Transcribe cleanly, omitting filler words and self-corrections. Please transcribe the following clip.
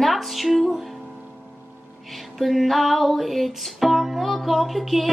That's true. But now it's far more complicated.